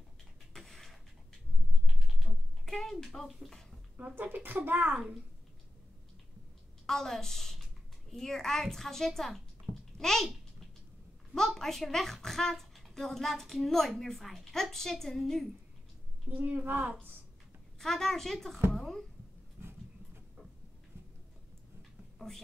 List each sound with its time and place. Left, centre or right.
0.6 s a sound: centre
1.9 s typing: centre
3.9 s a child's voice: right
6.9 s a woman's voice: centre
11.3 s a woman's voice: centre
16.3 s a child's voice: right
17.7 s a woman's voice: centre